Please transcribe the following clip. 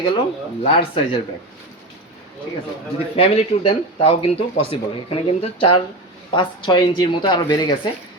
গেল লার্জ সাইজের ব্যাগ, ঠিক আছে? যদি ফ্যামিলি ট্যুর দেন তাও কিন্তু পসিবল। এখানে কিন্তু 4, 5, 6 ইঞ্চির মতো আরও বেড়ে গেছে।